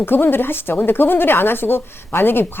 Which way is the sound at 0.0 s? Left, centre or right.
Left.